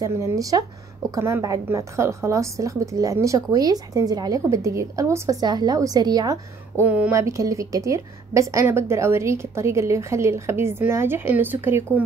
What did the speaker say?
من النشا، وكمان بعد ما خلاص تلخبط النشا كويس حتنزل عليه بالدقيق. الوصفة سهلة وسريعة وما بيكلفك كتير، بس أنا بقدر اوريك الطريقة اللي يخلي الخبيز ناجح، انه السكر يكون.